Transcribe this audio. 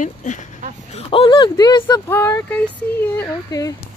Oh, look, there's the park. I see it. Okay.